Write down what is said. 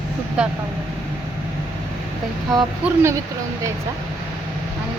तूप टाकावं लागेल. आता हे खवा पूर्ण वितळून द्यायचा आणि.